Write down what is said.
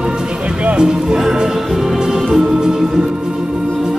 Here they go.